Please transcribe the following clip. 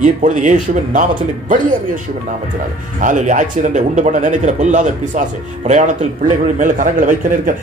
இப்பொழுது இயேசுவின் நாமத்தில் வெளியேறு, இயேசுவின் நாமத்தினால். ஹல்லேலூயா. ஆக்சிடென்ட்டை உண்டு பண்ண நினைக்கிற பொல்லாத பிசாசு, பிரயாணத்தில் பிள்ளைகள் மேல கரங்களை வைக்க நினைக்கிற.